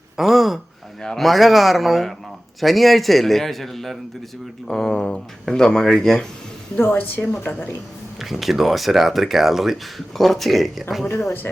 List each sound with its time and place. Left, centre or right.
0.2 s a sound: centre
1.0 s speech: centre
6.7 s a woman's voice: left
8.2 s speech: centre